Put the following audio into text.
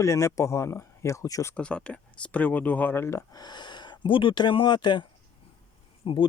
Непогано, я хочу сказати, з приводу Гаральда. Буду тримати.